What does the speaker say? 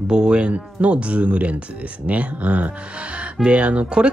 望遠のズームレンズですね。うん。で、これ